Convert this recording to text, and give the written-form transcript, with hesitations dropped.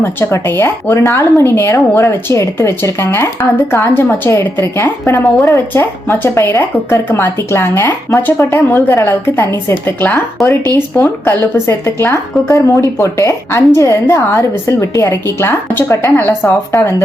மொச்சக்கொட்டைய ஒரு 4 மணி நேரம் ஊற வச்சு எடுத்து வச்சிருக்கேங்க. நான் வந்து காஞ்ச மொச்சை எடுத்திருக்கேன். இப்ப நம்ம ஊற வச்ச மொச்சை பயிரை குக்கருக்கு மாத்திக்கலாங்க. மொச்சக்கொட்டை மூழ்கிற அளவுக்கு தண்ணி சேர்த்துக்கலாம். 1 டீஸ்பூன் கல்லுப்பு சேர்த்துக்கலாம். குக்கர் மூடி போட்டு 5ல இருந்து 6 விசில் விட்டு இறக்கிக்கலாம். மொச்சக்கொட்டை நல்லா சாஃப்டா வந்து